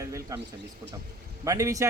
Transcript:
5,000 commission తీసుకుంటాం. బండి విషయం.